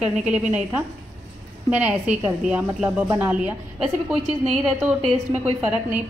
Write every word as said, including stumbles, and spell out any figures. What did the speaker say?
करने के लिए भी नहीं था, मैंने ऐसे ही कर दिया, मतलब बना लिया। वैसे भी कोई चीज़ नहीं रहे तो टेस्ट में कोई फ़र्क नहीं।